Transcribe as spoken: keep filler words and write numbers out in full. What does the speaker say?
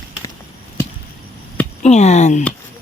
Yan.